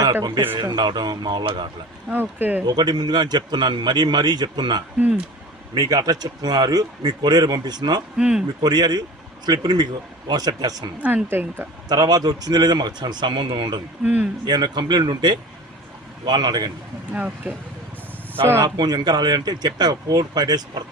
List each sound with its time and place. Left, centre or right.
0.6 s speech: right
2.0 s speech: right
2.6 s speech: right
4.9 s speech: centre
5.7 s speech: right
8.2 s speech: centre
8.6 s speech: right
11.0 s speech: right
11.9 s speech: right
14.0 s speech: centre
14.4 s speech: right
17.1 s speech: centre
18.6 s speech: right